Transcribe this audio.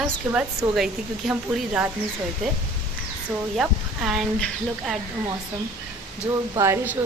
उसके बाद सो गई थी क्योंकि हम पूरी रात नहीं सोए थे। So yup, and look at the मौसम, जो बारिश हो।